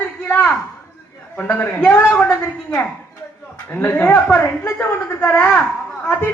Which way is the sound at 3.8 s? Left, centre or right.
Left.